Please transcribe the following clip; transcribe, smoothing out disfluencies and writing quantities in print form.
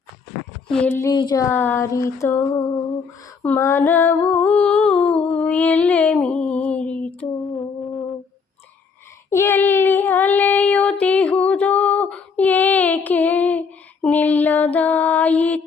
ಎಲ್ಲಿ ಜಾರಿತೋ ಮನವು, ಎಲ್ಲೆ ಮೀರಿತೋ, ಎಲ್ಲಿ ಅಲೆಯುತಿಹುದೋ, ಏಕೆ ನಿಲ್ಲದಾಯಿತೋ.